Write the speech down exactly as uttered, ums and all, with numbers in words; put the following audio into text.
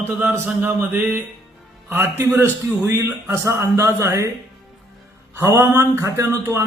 मतदारसंघामध्ये अतिवृष्टी होईल असा अंदाज आहे. हवामान खात्यानं तो.